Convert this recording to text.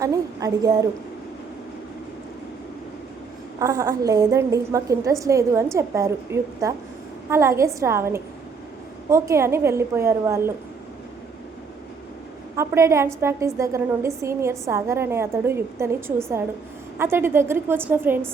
అని అడిగారు. ఆహా లేదండి, మాకు ఇంట్రెస్ట్ లేదు అని చెప్పారు యుక్త అలాగే శ్రావణి. ఓకే అని వెళ్ళిపోయారు వాళ్ళు. అప్పుడే డ్యాన్స్ ప్రాక్టీస్ దగ్గర నుండి సీనియర్ సాగర్ అనే అతడు యుక్తని చూశాడు. అతడి దగ్గరికి వచ్చిన ఫ్రెండ్స్.